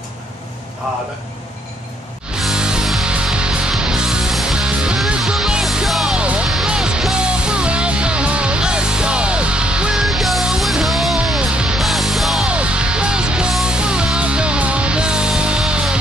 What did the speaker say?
But it's the last call for alcohol. Last call, we're going home. Last call for alcohol now.